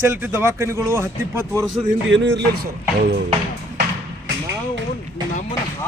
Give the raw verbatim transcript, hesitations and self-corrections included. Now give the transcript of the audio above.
Speciality ದವಾಖಾನೆಗಳು ಹತ್ತಿಪ್ಪತ್ತು ವರ್ಷದ ಹಿಂದೆ ಏನೂ ಇರಲಿಲ್ಲ ಸರ್. ಹೌದು ಹೌದು. ನಾವು ನಮ್ಮನ್ನ.